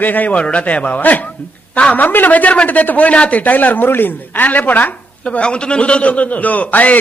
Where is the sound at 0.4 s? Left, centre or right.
Left.